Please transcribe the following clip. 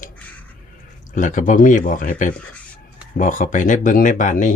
แล้วก็บ่มีบอกให้ไป บอกเข้าไปในเบิ่งในบ้านใน